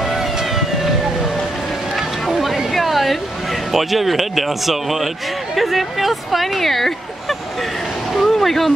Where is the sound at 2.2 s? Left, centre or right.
Centre.